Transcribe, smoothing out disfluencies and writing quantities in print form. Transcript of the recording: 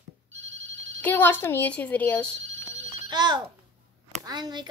You can watch some YouTube videos. Oh, finally.